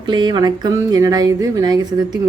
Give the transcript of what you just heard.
மக்களே வணக்கம். என்னடா இது, விநாயகர் சதுர்த்தி.